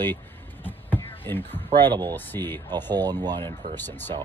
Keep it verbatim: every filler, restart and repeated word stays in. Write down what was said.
Incredible to see a hole-in-one in person. So.